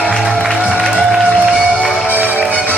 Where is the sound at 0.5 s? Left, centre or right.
Right.